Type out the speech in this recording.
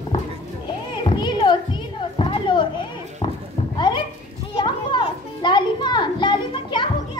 ए silo silo सालो ए, अरे क्या हुआ? लालिमा, लालिमा क्या हो गया?